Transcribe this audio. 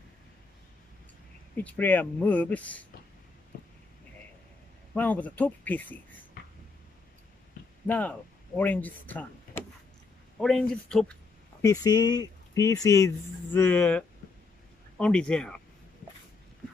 Each player moves one of the top pieces. Now, orange's turn. Orange's top piece is only there.